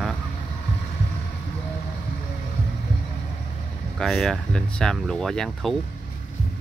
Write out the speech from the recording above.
Đó. Cây linh sam lụa dáng thú.